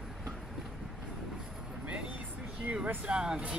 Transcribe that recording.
Many sushi restaurants.